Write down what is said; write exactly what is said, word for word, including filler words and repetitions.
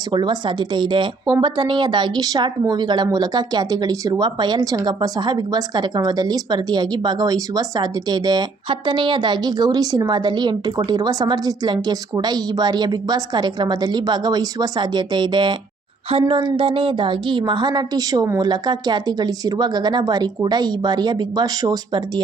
ಕಾಣಿಸಿಕೊಳ್ಳುವ ಸಾಧ್ಯತೆ ಇದೆ. ಒಂಬತ್ತನೆಯದಾಗಿ ಶಾರ್ಟ್ ಮೂವಿಗಳ ಮೂಲಕ ಖ್ಯಾತಿ ಗಳಿಸಿರುವ ಪಾಯಲ್ ಚಂಗಪ್ಪ ಸಹ ಬಿಗ್ ಬಾಸ್ ಕಾರ್ಯಕ್ರಮದಲ್ಲಿ ಸ್ಪರ್ಧಿಯಾಗಿ ಭಾಗವಹಿಸುವ ಸಾಧ್ಯತೆ ಇದೆ. ಹತ್ತನೆಯದಾಗಿ ಗೌರಿ ಸಿನಿಮಾದಲ್ಲಿ ಎಂಟ್ರಿ ಕೊಟ್ಟಿರುವ ಸಮರ್ಜಿತ್ ಲಂಕೇಶ್ ಕೂಡ ಈ ಬಾರಿಯ ಬಿಗ್ ಬಾಸ್ ಕಾರ್ಯಕ್ರಮದಲ್ಲಿ ಭಾಗವಹಿಸುವ ಸಾಧ್ಯತೆ ಇದೆ. ಹನ್ನೊಂದನೇದಾಗಿ ಮಹಾನಟಿ ಶೋ ಮೂಲಕ ಖ್ಯಾತಿ ಗಳಿಸಿರುವ ಗಗನಬಾರಿ ಕೂಡ ಈ ಬಾರಿಯ big boss show ಸ್ಪರ್ಧಿಯಾಗಿ.